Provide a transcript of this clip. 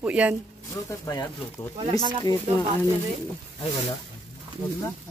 Po yan. Bluetooth ba yan? Bluetooth? Biscuit na ano. Ay, wala. Huwag na.